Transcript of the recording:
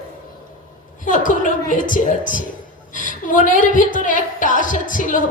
এখনো বেঁচে আছি। মনের ভেতরে একটা আশা ছিল।